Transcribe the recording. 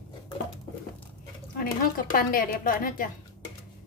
อันนี้เราก็ปั่นแล้วเรียบร้อยนะจ๊ะ